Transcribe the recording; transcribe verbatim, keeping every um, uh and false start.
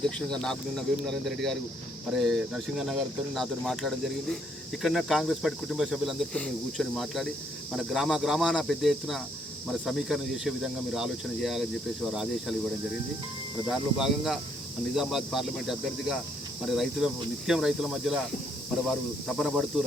అధ్యక్షునిగా నాకు నిన్న వేం నరేందర్ రెడ్డి గారు మరి నరసింహన్న గారితో నాతో మాట్లాడడం జరిగింది. ఇక్కడ కాంగ్రెస్ పార్టీ కుటుంబ సభ్యులందరితో మేము కూర్చొని మాట్లాడి మన గ్రామ గ్రామాన పెద్ద ఎత్తున మరి సమీకరణ చేసే విధంగా మీరు ఆలోచన చేయాలని చెప్పేసి వారు ఆదేశాలు ఇవ్వడం జరిగింది. మరి దానిలో భాగంగా నిజామాబాద్ పార్లమెంట్ అభ్యర్థిగా మరి రైతుల నిత్యం రైతుల మధ్యలో మరి వారు తపన పడుతూ.